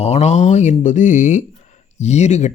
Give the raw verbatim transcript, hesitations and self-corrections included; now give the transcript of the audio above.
ஆனா என்பது ஈறுகெட்ட.